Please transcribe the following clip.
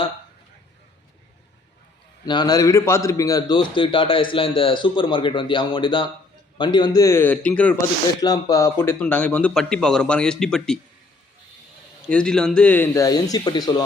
நான் நிறைய வீடியோ பார்த்துருப்பீங்க. தோஸ்து, டாடா ஏஸ்லாம் இந்த சூப்பர் மார்க்கெட் வண்டி, அவங்க வண்டி தான். வண்டி வந்து டிங்கர் பார்த்து பேஸ்ட்லாம் போட்டு எடுத்துட்டாங்க. இப்போ வந்து பட்டி பார்க்குறோம் பாருங்கள், எஸ்டி பட்டி. எஸ்டியில் வந்து இந்த என்சி பட்டி சொல்லுவாங்க.